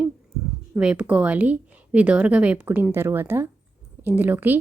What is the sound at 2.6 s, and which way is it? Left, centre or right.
A woman's voice, right.